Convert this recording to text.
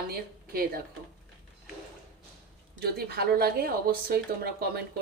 বানিয়ে খেয়ে দেখো। যদি ভালো লাগে অবশ্যই তোমরা কমেন্ট।